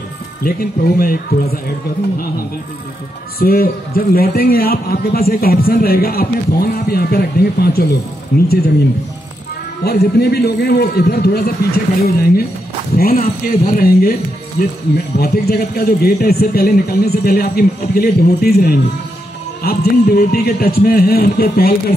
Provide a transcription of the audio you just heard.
लेकिन प्रभु मैं एक थोड़ा सा ऐड कर दूं। हाँ हाँ बिल्कुल बिल्कुल। सो जब लौटेंगे आप, आपके पास एक ऑप्शन रहेगा, अपने फोन आप यहाँ पे रख देंगे पांचों लोग नीचे जमीन पर, और जितने भी लोग हैं वो इधर थोड़ा सा पीछे खड़े हो जाएंगे, फोन आपके इधर रहेंगे। ये भौतिक जगत का जो गेट है, इससे पहले निकलने से पहले आपकी मदद के लिए डिवोटीज रहेंगे। आप जिन डिवोटी के टच में हैं उनको कॉल कर।